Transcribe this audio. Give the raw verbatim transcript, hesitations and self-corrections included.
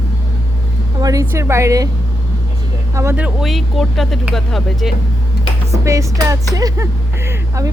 আমার রিচের বাইরে। আমাদের ওই কোর্টটাতে ঢুকাতে হবে, যে স্পেসটা আছে। আমি।